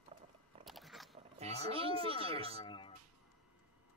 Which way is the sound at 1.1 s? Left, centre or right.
Centre.